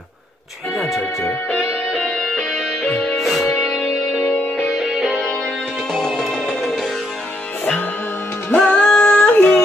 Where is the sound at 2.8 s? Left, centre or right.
Centre.